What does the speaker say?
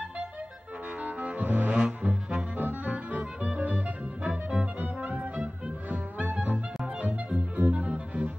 (no speech)